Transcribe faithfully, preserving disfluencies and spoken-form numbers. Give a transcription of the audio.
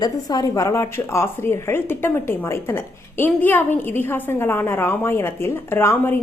இடதுசாரி வரலாற்று ஆசிரியர்கள் திட்டமிட்டே மறைத்தனர். இந்தியாவின் இதிகாசங்களான ராமாயணத்தில் ராமரின்.